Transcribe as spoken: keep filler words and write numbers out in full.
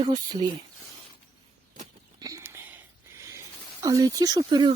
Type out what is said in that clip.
Переросли. Але ті, що переросли,